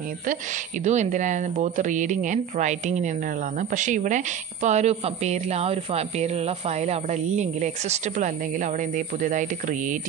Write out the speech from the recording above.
സമയത്ത് ഇതും എന്തിനാണ്? Both reading and റൈറ്റിങ്ങിന് തന്നെയുള്ളതാണ്. പക്ഷേ ഇവിടെ ഇപ്പോൾ ആ ഒരു പേരിലുള്ള ഫയൽ അവിടെ ഇല്ലെങ്കിൽ, എക്സിസ്റ്റബിൾ അല്ലെങ്കിൽ അവിടെ എന്ത് ചെയ്യും? പുതിയതായിട്ട് ക്രിയേറ്റ്.